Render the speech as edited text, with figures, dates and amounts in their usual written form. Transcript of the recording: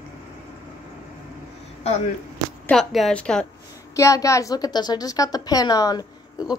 Cut, guys, cut. Yeah, guys, look at this. I just got the pin on. It looks